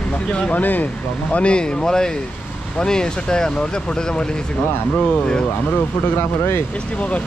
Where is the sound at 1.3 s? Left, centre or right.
Left.